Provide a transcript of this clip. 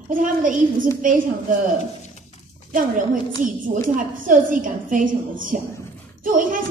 而且他们的衣服是非常的让人会记住，而且还设计感非常的强。就我一开始。